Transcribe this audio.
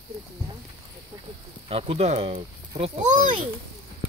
А куда? Просто Ой!